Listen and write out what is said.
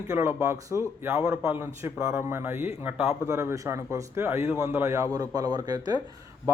కిలోల బాక్సు 50 రూపాయల నుంచి ప్రారంభమైనాయి. ఇంకా టాప్ ధర విషయానికి వస్తే 550 రూపాయల వరకు అయితే.